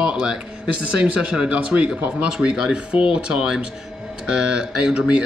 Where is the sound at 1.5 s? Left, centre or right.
Right.